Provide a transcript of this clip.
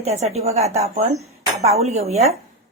त्यासाठी बघा आता आपण बाऊल घेऊया.